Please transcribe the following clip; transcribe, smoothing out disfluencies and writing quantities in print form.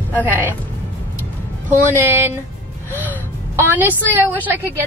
Okay. Pulling in. Honestly, I wish I could get